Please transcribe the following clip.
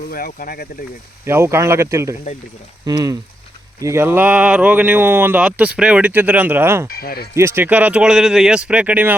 ಯಾವ ಕಾಣಕತ್ತಿಲ್ಲ ರೀ. ಯಾವ ಕಾಣ್ಲಾಕತ್ತಿಲ್ಲ ರೀ. ಕಂಡ ಇಲ್ರಿ ಸರ್. ಈಗೆಲ್ಲ ರೋಗ ನೀವು ಒಂದು 10 ಸ್ಪ್ರೇ ಹೊಡಿತಿದ್ರಿ ಅಂದ್ರೆ ಹಾಂ ರೀ. ಈ ಸ್ಟಿಕ್ಕರ್ ಹಚ್ಕೊಳ್ಳೋದ್ರಿಂದ ಎಷ್ಟು ಸ್ಪ್ರೇ ಕಡಿಮೆ.